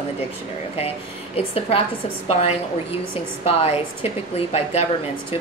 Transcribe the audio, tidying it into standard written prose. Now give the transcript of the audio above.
On the dictionary, okay? It's the practice of spying or using spies, typically by governments, to